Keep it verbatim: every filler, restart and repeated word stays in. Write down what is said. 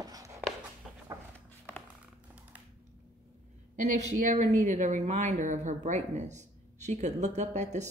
And if she ever needed a reminder of her brightness, she could look up at the